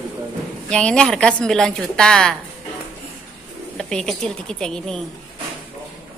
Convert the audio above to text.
Yang ini harga 9 juta. Lebih kecil dikit yang ini.